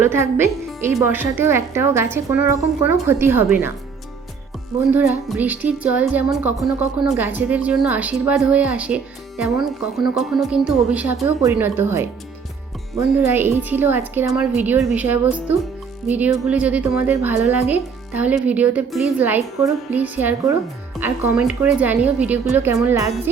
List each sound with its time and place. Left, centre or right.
0.0 s a woman's voice: centre
4.8 s a woman's voice: centre
13.1 s a woman's voice: centre